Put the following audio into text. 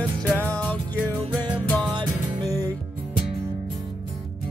How you remind me.